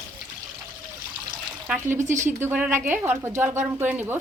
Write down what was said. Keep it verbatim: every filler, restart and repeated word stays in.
কাঁঠালি বিচি সিদ্ধ করার আগে অল্প জল গরম করে নিব।